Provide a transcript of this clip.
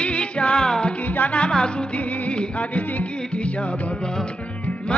Kijana Masudi anisikitisha baba.